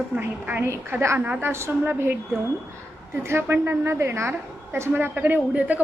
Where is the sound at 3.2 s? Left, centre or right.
Right.